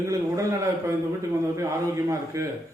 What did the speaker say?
எங்களுக்கு உடல்நல இப்போ இந்த வீட்டுக்கு வந்தவரைக்கும் ஆரோக்கியமாக இருக்குது.